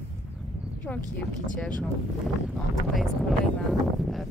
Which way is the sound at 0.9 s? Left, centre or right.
Left.